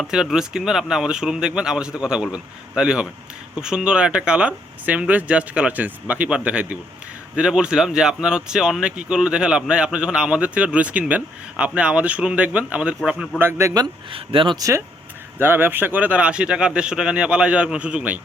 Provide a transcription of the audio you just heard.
থেকে ড্রেস কিনবেন, আপনি আমাদের শোরুম দেখবেন, আমাদের সাথে কথা বলবেন, তাহলেই হবে। খুব সুন্দর আর একটা colour, same dress, just colour change, বাকি পার্ট দেখাই দিব। যেটা বলছিলাম যে আপনার হচ্ছে অন্য কী করলে দেখে লাভ নাই, আপনি যখন আমাদের থেকে ড্রেস কিনবেন, আপনি আমাদের শোরুম দেখবেন, আমাদের আপনার প্রোডাক্ট দেখবেন। দেন হচ্ছে যারা ব্যবসা করে তারা 80 টাকা 150 টাকা নিয়ে পালাই যাওয়ার কোনো সুযোগ নাই।